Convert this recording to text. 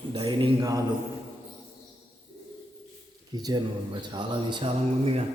Dining hall, kitchen చాలా విశాలంగా ఉంది.